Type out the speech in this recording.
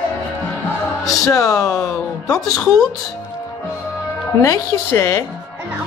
Zo, dat is goed. Netjes, hè?